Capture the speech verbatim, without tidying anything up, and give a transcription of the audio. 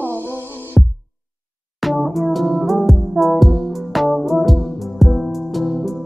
Don't you lose sight of what.